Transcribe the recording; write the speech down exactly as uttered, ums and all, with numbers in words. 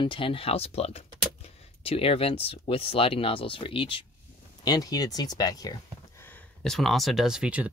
ten house plug. Two air vents with sliding nozzles for each, and heated seats back here. This one also does feature the